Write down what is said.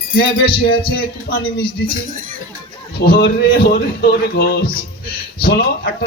হ্যাঁ, বেশি হয়েছে, একটু পানি মিশ দিচ্ছি। ওরে ওরে ওরে ঘোষ, শোনো একটা।